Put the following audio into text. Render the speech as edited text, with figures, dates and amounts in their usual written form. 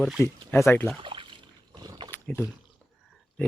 वरती ह्या साईडला इथून.